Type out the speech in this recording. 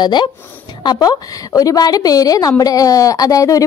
അപ്പോൾ ഒരുപാട് പേര് നമ്മുടെ, അതായത് ഒരു